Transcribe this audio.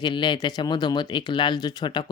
केलेले आहे. त्याच्या मधोमध एक लाल जो छोटा.